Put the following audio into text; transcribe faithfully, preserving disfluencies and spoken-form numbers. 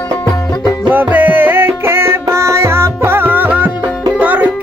হবে কে বা আপন।